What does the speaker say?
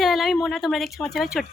Channel, আমি মোনা, তোমরা দেখছো আমার চ্যানেল ছোট্ট।